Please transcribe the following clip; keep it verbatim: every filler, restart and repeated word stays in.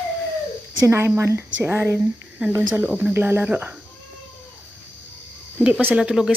Si Naiman, si Arin, nandun sa loob naglalaro. Hindi pa sila tulog, guys.